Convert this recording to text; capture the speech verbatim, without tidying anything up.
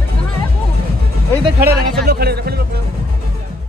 इधर खड़े रहना, सब लोग खड़े खड़े।